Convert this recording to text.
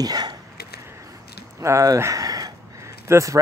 This